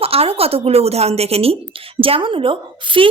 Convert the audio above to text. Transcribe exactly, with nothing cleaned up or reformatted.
আরও কতগুলো উদাহরণ দেখে নিই। যেমন হলো ফিশ।